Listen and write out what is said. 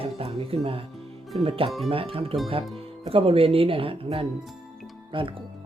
ต่างๆนี้ขึ้นมาจับเห็นไหมท่านผู้ชมครับ แล้วก็บริเวณนี้เนี่ยนะฮะทางด้าน